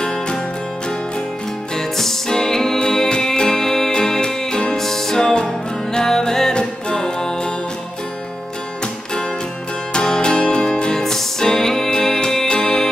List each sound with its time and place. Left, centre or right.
1.8 s music: centre
9.9 s music: centre